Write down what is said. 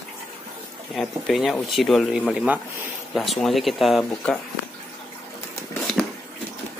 Ya, tipenya UC255. Langsung aja kita buka.